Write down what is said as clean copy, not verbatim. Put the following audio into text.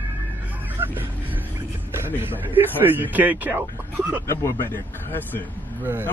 That nigga back there He said you can't count. That boy back there cussing. Bruh.